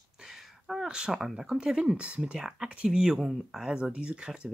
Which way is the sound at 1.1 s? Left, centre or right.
Centre.